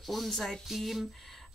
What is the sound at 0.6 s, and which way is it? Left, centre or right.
Speech, centre.